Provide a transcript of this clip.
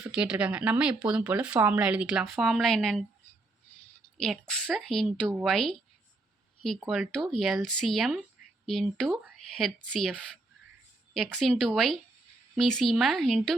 கேட்டிருக்காங்க. நம்ம எப்போதும் போல் ஃபார்முலா எழுதிக்கலாம். ஃபார்முலா என்னன்னு, X into Y equal to LCM into HCF. X into Y மீசிமா into.